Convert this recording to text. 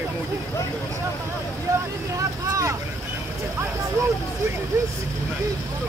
Mimi hapa.